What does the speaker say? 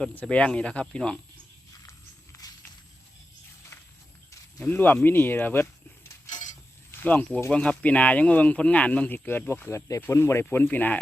ต้นสะแบงนี่แหละครับพี่น้อง เห็นรวมมินี่ละเบิด ลองปลูกเบิ่งครับปีหน้ายังมาเบิ่งผลงานเบิ่งที่เกิดบ่เกิดได้ผลบ่ได้ผลปีหน้า